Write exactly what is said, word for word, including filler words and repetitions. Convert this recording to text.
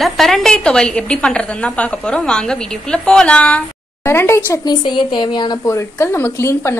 பிரண்டை துவையல் எப்படி பண்றதுன்னு தான் பார்க்க போறோம். வாங்க வீடியோக்குள்ள போலாம். பிரண்டை சட்னி செய்ய தேவையான பொருட்கள் நம்ம க்ளீன் பண்ண.